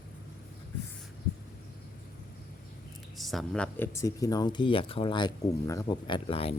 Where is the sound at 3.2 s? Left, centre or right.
Centre.